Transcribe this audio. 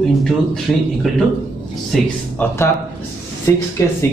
Into 3 equal to 6, অর্থাৎ 6কে 6।